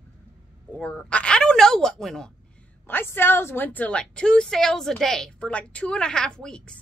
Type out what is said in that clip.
Or I don't know what went on. My sales went to like 2 sales a day for like 2.5 weeks.